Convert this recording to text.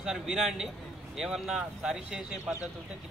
ఒకసారి వినండి, ఏమన్నా సరిచేసే పద్ధతి ఉంటే.